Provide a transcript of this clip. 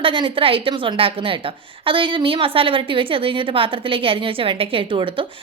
ഞാൻ ഇത്ര ഐറ്റംസ് ഉണ്ടാക്കുന്നത് കേട്ടോ. അത് കഴിഞ്ഞിട്ട് മീൻ മസാല പുരട്ടി വെച്ച് അത് കഴിഞ്ഞിട്ട് പാത്രത്തിലേക്ക് അരിഞ്ഞു വെച്ച വെണ്ടയ്ക്ക ഇട്ട് കൊടുത്തു.